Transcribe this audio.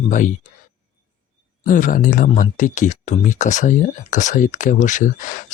बाई राणीला म्हणते की तुम्ही कसा इतक्या वर्ष.